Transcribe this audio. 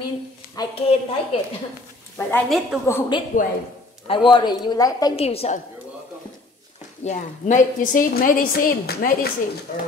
I can't take it, but I need to go this way. I worry you like. Thank you, sir. You're welcome. Yeah, you see, medicine, medicine.